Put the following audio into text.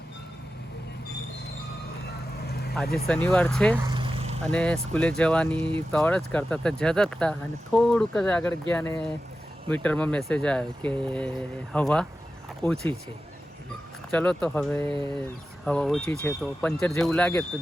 આજે શનિવાર છે અને સ્કૂલે જવાની તોડ જ કરતા હતા, જતા જ હતા અને થોડુંક જ આગળ ગયા અને મીટરમાં મેસેજ આવ્યો કે હવા ઓછી છે. એટલે ચલો તો હવે હવા ઓછી છે તો પંચર જેવું લાગે તો.